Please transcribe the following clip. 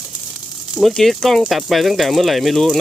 เมื่อกี้กล้องตัดไปตั้งแต่เมื่อไหร่ไม่รู้